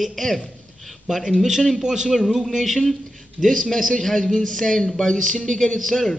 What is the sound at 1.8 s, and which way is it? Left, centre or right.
Speech, centre.